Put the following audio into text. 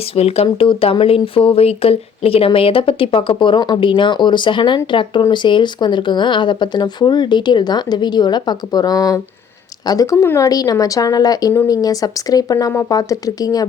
Welcome to Tamil Info Vehicle. இன்றைக்கி நம்ம எதை பற்றி பார்க்க போகிறோம் அப்படின்னா, ஒரு second hand tractor ஒன்று சேல்ஸ்க்கு வந்திருக்குங்க. அதை பற்றின ஃபுல் டீட்டெயில் தான் இந்த வீடியோவில் பார்க்க போகிறோம். அதுக்கு முன்னாடி நம்ம சேனலை இன்னும் நீங்கள் சப்ஸ்கிரைப் பண்ணாமல் பார்த்துட்ருக்கீங்க.